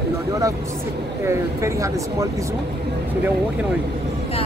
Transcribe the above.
The other ferry had a small issue, so they were working on it.